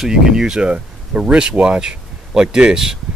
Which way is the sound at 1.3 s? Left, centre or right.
Centre.